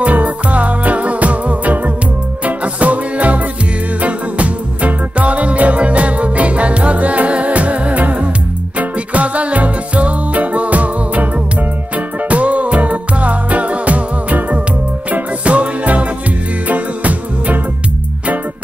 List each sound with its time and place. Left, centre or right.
0.0 s music: right
12.3 s music: right